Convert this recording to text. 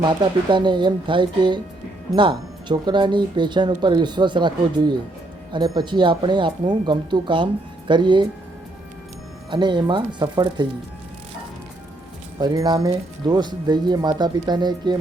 માતા પિતાને એમ થાય કે ના, છોકરાની પેશન ઉપર વિશ્વાસ રાખવો જોઈએ અને પછી આપણે આપણું ગમતું કામ કરીએ અને એમાં સફળ થઈએ. પરિણામે દોષ દઈએ માતા પિતાને કે.